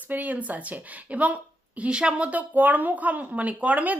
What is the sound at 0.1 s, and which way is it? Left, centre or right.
Speech, right.